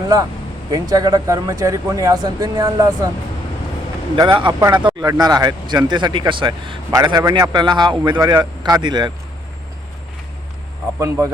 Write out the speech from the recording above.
आणला, त्यांच्याकडे कर्मचारी कोणी असन त्यांनी आणला असन. दादा, आपण आता लढणार आहेत, जनतेसाठी कसं आहे? बाळासाहेबांनी आपल्याला हा उमेदवारी का दिला आहे? आपण बघा.